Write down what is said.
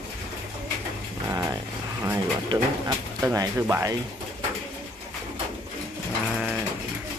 Hai quả trứng ấp tới ngày thứ bảy.